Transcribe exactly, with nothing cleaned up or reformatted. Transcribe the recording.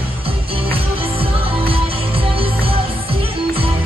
We can do this all night. Damn, this love is skin tight.